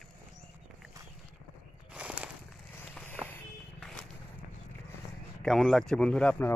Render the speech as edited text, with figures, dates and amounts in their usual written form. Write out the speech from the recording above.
কেমন লাগছে বন্ধুরা আপনারা?